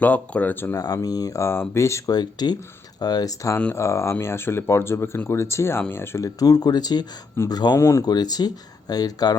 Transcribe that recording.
Blog করার জন্য আমি বেশ কয়েকটি স্থান আমি আসলে পর্যবেক্ষণ করেছি, আমি আসলে ট্যুর করেছি, ভ্রমণ করেছি। এর কারণ।